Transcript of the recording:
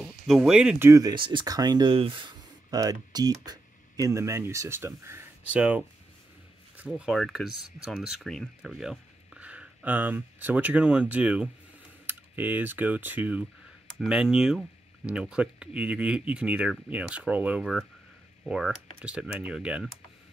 The way to do this is kind of deep in the menu system. So it's a little hard because it's on the screen. There we go. So what you're going to want to do is go to menu, and you'll click, you can either, scroll over or just hit menu again.